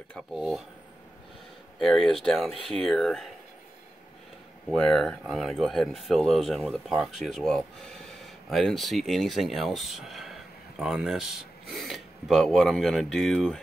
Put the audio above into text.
A couple areas down here where I'm going to go ahead and fill those in with epoxy as well. I didn't see anything else on this, but what I'm going to do